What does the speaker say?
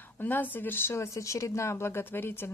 У нас завершилась очередная благотворительная.